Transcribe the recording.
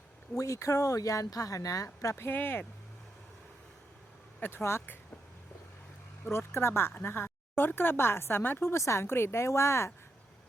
Vehicle ยานพาหนะประเภท A truck รถกระบะนะคะ รถกระบะสามารถพูดภาษาอังกฤษได้ว่า